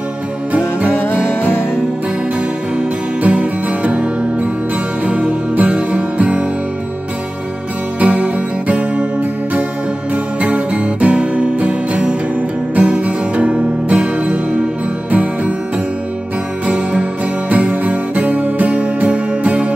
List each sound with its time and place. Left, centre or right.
0.5 s music: right
1.1 s music: left
3.2 s music: right
8.0 s music: right
10.1 s music: right
16.6 s music: right